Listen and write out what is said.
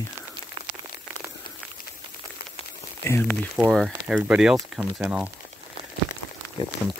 And before everybody else comes in, I'll get some